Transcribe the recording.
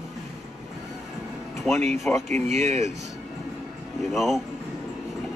20 fucking years, you know?